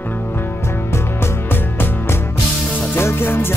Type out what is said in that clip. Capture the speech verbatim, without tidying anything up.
Satirken.